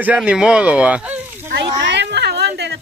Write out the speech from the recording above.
Ni modo, va. Ahí traemos jabón de